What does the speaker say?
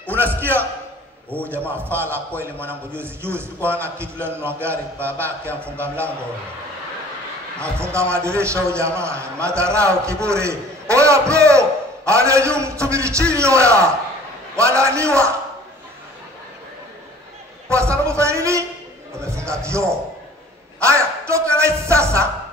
Unasikia huyu jamaa fala kweli mwanangu, juzi juzi alikuwa hana kitu, leo anunua gari, babake amfunga mlango, afunga madirisha huyu jamaa, madharau, kiburi. Oya bro, aliye juu msubiri chini, oya walaniwa. Kwa sababu fanya nini? Wamefunga vioo. Haya, toka rais sasa.